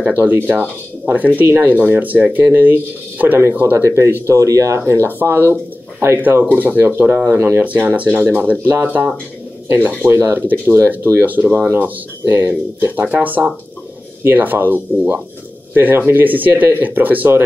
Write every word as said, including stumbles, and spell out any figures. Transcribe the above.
Católica Argentina y en la Universidad de Kennedy. Fue también J T P de Historia en la FADU. Ha dictado cursos de doctorado en la Universidad Nacional de Mar del Plata, en la Escuela de Arquitectura de Estudios Urbanos eh, de esta casa y en la FADU U B A. Desde dos mil diecisiete es profesora